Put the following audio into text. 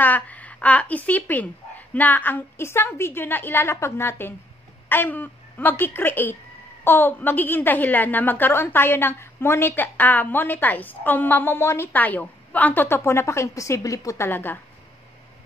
Isipin na ang isang video na ilalapag natin ay magki-create o magiging dahilan na magkaroon tayo ng monetize o mamomonetize tayo. Ang totoo po, napaka-imposible po talaga.